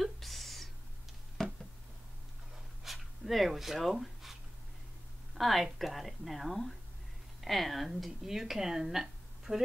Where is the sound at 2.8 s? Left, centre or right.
Centre.